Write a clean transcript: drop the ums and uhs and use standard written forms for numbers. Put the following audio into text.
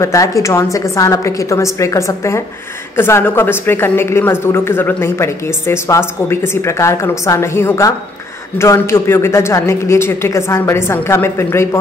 बताया कि ड्रोन से किसान अपने खेतों में स्प्रे कर सकते हैं। किसानों को अब स्प्रे करने के लिए मजदूरों की जरूरत नहीं पड़ेगी। इससे स्वास्थ्य को भी किसी प्रकार का नुकसान नहीं होगा। ड्रोन की उपयोगिता जानने के लिए क्षेत्रीय किसान बड़ी संख्या में पिंडरई।